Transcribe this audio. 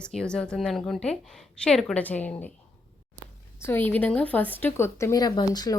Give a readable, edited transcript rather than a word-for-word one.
Use అవుతుంది అనుకుంటే share కూడా చేయండి. సో ఈ విధంగా ఫస్ట్ కొత్తిమీర బంచ్లో.